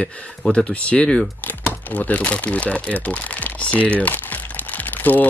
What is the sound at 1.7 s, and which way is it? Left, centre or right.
Speech, left.